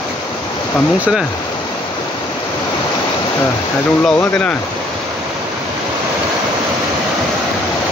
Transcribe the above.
Pas Hmoob xwb na. Hav zoov laus tej na.